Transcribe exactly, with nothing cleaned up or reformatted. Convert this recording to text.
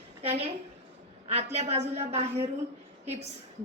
त्याने आतल्या बाजूला बाहेरून हिप्स.